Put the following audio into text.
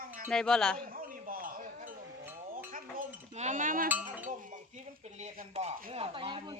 ได้บ่ล่ะ เฮานี่บ่ โอ้ คันล่ม มา มา มา คันล่ม บางทีมันเป็นเลขกันบ่ บาดนี้